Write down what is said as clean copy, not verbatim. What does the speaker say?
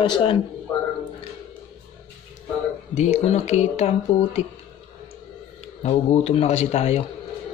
Saan? Di ko nakita ang putik. Nagugutom na kasi tayo.